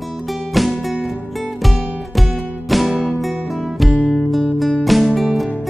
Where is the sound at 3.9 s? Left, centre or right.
Left.